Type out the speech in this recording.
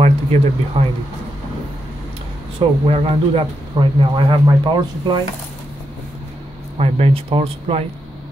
Together behind it. So we are gonna do that right now. I have my power supply, my bench power supply.